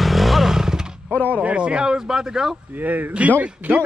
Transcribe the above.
Hold on. Hold on, hold on, hold on. See how it's about to go? Yeah. Don't.